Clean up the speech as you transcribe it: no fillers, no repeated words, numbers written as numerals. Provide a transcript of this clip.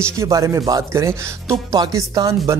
के बारे में बात करें तो पाकिस्तान।